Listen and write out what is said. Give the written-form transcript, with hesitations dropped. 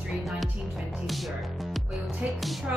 1920s Europe, where you'll take control.